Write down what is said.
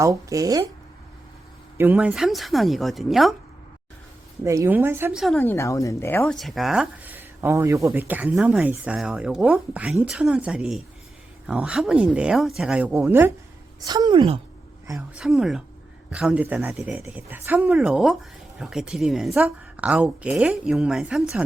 9개에 63,000원이거든요. 네, 63,000원이 나오는데요. 제가 요거 몇 개 안 남아 있어요. 요거 12,000원짜리 화분인데요. 제가 요거 오늘 선물로, 선물로 가운데다 놔드려야 되겠다. 선물로 이렇게 드리면서 9개에 63,000원.